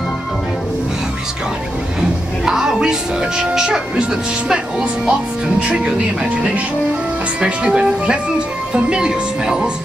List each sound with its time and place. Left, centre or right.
2.0 s speech: centre
5.6 s speech: right